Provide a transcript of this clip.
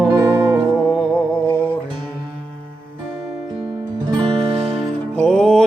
O.